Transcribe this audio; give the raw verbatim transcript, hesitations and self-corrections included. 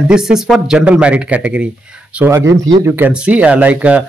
This is for general merit category. So again here you can see uh, like uh,